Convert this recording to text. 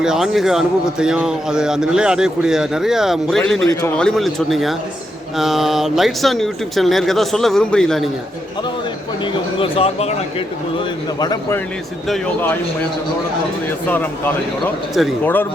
ஆன்மீக அனுபவத்தையும் அது அந்த நிலையை அடையக்கூடிய நிறைய முறைகளையும் நீங்கள் வழிமுறை சொன்னீங்க. Lights on YouTube channel நேருக்கு ஏதாவது சொல்ல விரும்புகிறீங்களா நீங்கள்? அதாவது இப்போ நீங்கள் உங்கள் சார்பாக நான் கேட்டுக்கொள்வது, இந்த வடபழனி சித்த யோகா ஆய்வு மையத்தோட தொடர்ந்து SRM காலேஜோட தொடர்பு.